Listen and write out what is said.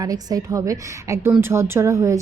আরেক সাইড হবে একদম ঝরঝরা হয়ে।